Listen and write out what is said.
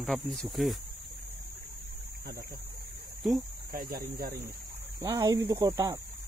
Tangkapnya juga. Ada kah? Tuh. Kayak jaring-jaring ya. Lah ini tuh kotak.